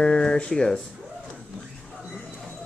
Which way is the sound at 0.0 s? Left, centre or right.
Centre.